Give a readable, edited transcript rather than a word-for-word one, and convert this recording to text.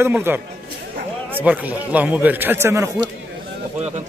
هذا مول الكار تبارك الله، اللهم بارك. شحال الثمن أخويا؟ أخويا.